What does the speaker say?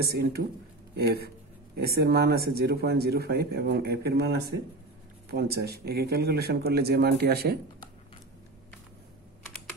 S into F. S এর মান আছে 0.05 এবং এফ এর মান আছে 50। একে ক্যালকুলেশন করলে যে মানটি আসে।